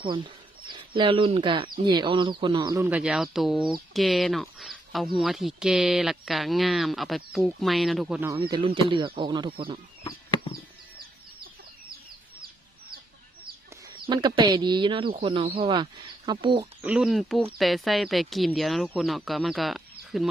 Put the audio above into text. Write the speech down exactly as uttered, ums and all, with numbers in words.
คน แล้วรุ่นก็แยกออกเนาะทุกคนเนาะรุ่นก็จะเอาโตแก่เนาะเอาหัวที่แก่แล้วก็งามเอาไปปลูกใหม่เนาะทุกคนเนาะมีแต่รุ่นจะเลือกออกเนาะทุกคนเนาะ มันก็เปดีอยู่เนาะทุกคนเนาะเพราะว่าเราปลูกรุ่นปลูกแต่ใส่แต่กีมเดียวเนาะทุกคนเนาะก็มันก็ขึ้นมา